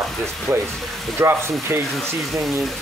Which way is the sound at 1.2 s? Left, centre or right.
Right.